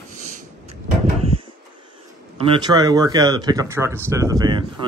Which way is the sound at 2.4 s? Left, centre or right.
Centre.